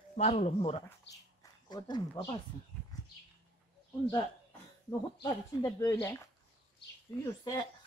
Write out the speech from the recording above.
Marulum bura. Gördün mü babası? Bunda nohutlar içinde böyle büyürse.